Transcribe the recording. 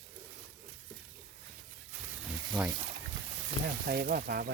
เรียบร้อย นั่งใส่ว่าฝา